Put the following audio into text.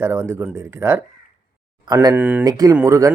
தர வந்து கொண்டிருக்கிறார். அண்ணன் நிக்கில் முருகன்.